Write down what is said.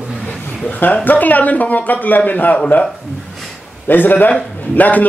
قتلى منهم وقتلى من هؤلاء، ليس كذلك؟ لكن.